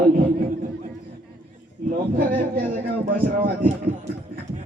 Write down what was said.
Locker એમ કહે છે કે બસ રવા દે.